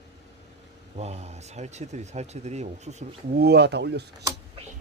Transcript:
와, 살치들이 옥수수를 우와 다 올렸어.